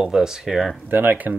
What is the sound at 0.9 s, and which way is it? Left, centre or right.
Speech, right.